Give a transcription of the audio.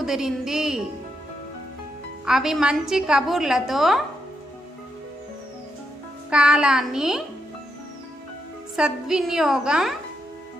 కుదిరింది. అవి మంచి కబుర్లతో కాలాన్ని సద్వినియోగం.